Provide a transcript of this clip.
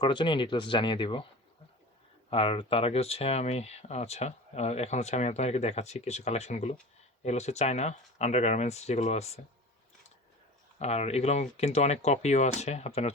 করার জন্য in details জানিয়ে দিব। আর তার আগে হচ্ছে আমি, আচ্ছা, এখন হচ্ছে আমি আপনাদেরকে দেখাচ্ছি কিছু কালেকশনগুলো। এগুলো হচ্ছে চায়না আন্ডারগার্মেন্টস যেগুলো আছে, আর এগুলো কিন্তু অনেক কপিও আছে, আপনারা।